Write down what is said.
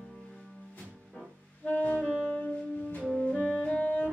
(no speech)